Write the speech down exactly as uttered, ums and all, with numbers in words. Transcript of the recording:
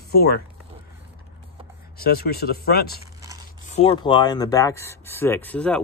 Four. So that's weird. So the front's four ply and the back's six. Is that